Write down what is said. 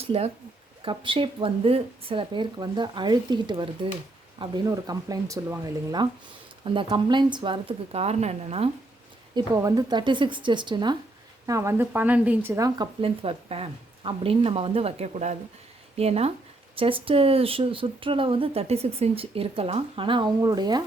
Cup shape வந்து சில பேருக்கு வந்து அழுத்திக்கிட்டு வருது அப்படின்னு ஒரு கம்ப்ளைண்ட் சொல்லுவாங்க இல்லைங்களா? அந்த கம்ப்ளைண்ட்ஸ் வரத்துக்கு காரணம் என்னென்னா, இப்போ வந்து 36 செஸ்ட்டுனா நான் வந்து 12 இன்ச்சு தான் கப் லென்த் வைப்பேன் அப்படின்னு நம்ம வந்து வைக்கக்கூடாது. ஏன்னா செஸ்ட்டு சுற்றளவு வந்து 36 இன்ச் இருக்கலாம், ஆனால் அவங்களுடைய